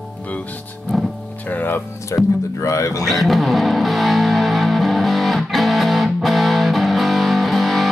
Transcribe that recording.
Boost. Turn it up, start to get the drive in there.